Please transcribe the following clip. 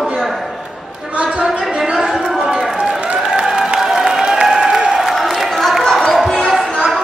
गया है, हिमाचल में देना शुरू हो गया है। हमने कहा था OPS लागू।